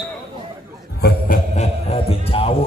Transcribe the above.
Dicawuk.